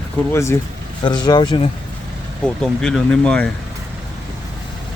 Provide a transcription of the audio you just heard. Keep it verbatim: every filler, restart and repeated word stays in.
Корозії, ржавчини по автомобілю немає.